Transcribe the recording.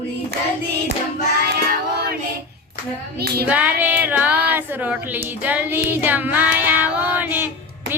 જલ્દી જમવા આવો ને. રવિવારે રસ રોટલી, જલ્દી જમવા આવો ને.